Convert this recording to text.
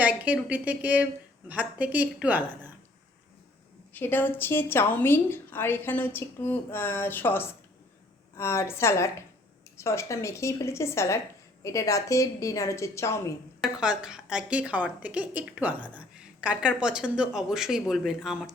একঘেয়ে রুটি থেকে ভাত থেকে একটু আলাদা। সেটা হচ্ছে চাউমিন, আর এখানে হচ্ছে একটু সস আর স্যালাড। সসটা মেখেই ফেলেছে, স্যালাড। এটা রাতের ডিনার হচ্ছে চাউমিন। একই খাওয়ার থেকে একটু আলাদা। কার কার পছন্দ অবশ্যই বলবেন। আমার।